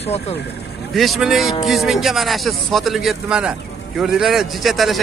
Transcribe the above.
Sotildi. 5 million 200 mingga mana shu sotilib ketdi mana. Ko'rdinglar, jicha talash.